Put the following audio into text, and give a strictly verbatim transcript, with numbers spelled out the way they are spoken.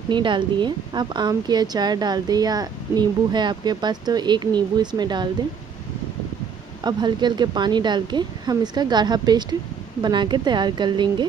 चटनी डाल दी है। आप आम के अचार डाल दें या नींबू है आपके पास तो एक नींबू इसमें डाल दें। अब हल्के हल्के पानी डाल के हम इसका गाढ़ा पेस्ट बना के तैयार कर लेंगे।